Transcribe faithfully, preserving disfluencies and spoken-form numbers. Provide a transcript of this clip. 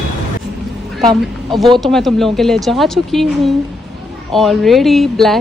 कम वो तो मैं तुम लोगों के लिए जा चुकी हूँ ऑलरेडी। ब्लैक।